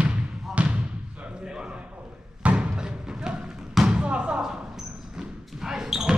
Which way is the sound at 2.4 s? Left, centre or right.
Right.